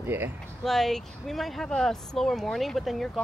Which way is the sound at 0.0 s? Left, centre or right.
Right.